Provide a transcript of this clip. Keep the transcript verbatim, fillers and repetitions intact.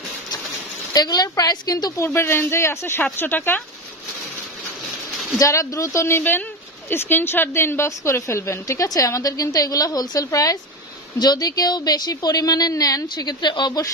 এগুলোর প্রাইস কিন্তু পূর্বের রেঞ্জেই আছে সাতশো টাকা। যারা দ্রুত নেবেন স্ক্রিনশট দিয়ে ইনবক্স করে ফেলবেন, ঠিক আছে? আমাদের কিন্তু এগুলো হোলসেল প্রাইস। যদি কেউ বেশি পরিমাণে নেন সেক্ষেত্রে অবশ্যই।